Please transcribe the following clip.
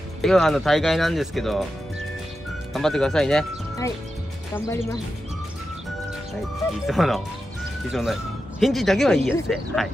今日は大会なんですけど、頑張ってくださいね。はい、頑張ります。はい、いつもの返事だけはいいやつで。はい。